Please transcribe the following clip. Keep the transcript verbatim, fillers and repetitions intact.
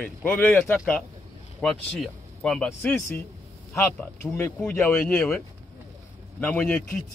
Kwa hiyo mimi nataka kuhakikishia kwamba sisi hapa tumekuja wenyewe na mwenyekiti.